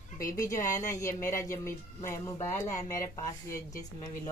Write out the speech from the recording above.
Baby जो है ना, ये मेरा जो मोबाइल है मेरे पास, ये जिसमें।